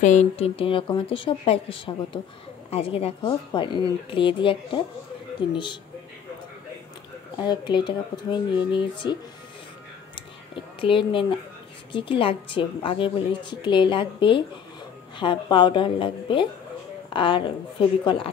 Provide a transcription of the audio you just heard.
Friend তিন তিন রকমের সবাইকে স্বাগত। আজকে দেখো ক্লে দিয়ে একটা জিনিস, আর ক্লেটাকে প্রথমে নিয়ে নিয়েছি। ক্লে কী কী লাগছে আগে বলে দিচ্ছি। ক্লে লাগবে, হ্যাঁ, পাউডার লাগবে আর ফেভিকল।